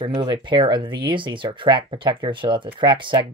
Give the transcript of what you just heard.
Remove a pair of these. These are track protectors so that the track